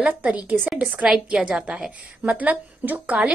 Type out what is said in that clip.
तरीके से डिस्क्राइब किया जाता है। मतलब जो काले